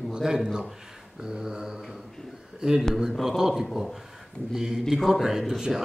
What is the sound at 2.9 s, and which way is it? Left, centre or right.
A man's voice, centre.